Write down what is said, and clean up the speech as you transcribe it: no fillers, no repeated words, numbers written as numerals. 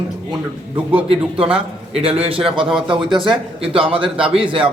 ঢুকবো কি ঢুকতো না, এটা লইয়ে সেটা কথাবার্তা হইতেছে। কিন্তু আমাদের দাবি যে।